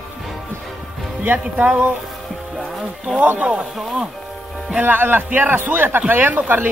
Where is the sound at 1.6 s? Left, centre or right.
Right.